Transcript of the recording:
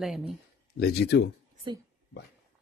Leggi tu? Sì. Vai.